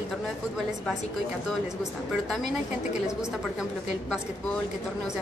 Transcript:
El torneo de fútbol es básico y que a todos les gusta, pero también hay gente que les gusta, por ejemplo, que el básquetbol, que torneos de